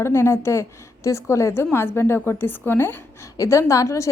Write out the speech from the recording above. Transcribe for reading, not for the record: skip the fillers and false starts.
నేనైతే తీసుకోలేదు, మా హస్బెండ్ ఒకటి తీసుకొని ఇద్దరం దాంట్లో.